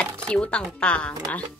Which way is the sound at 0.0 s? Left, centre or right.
Left.